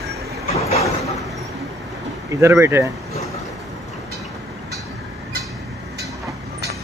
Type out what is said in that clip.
इधर बैठे हैं।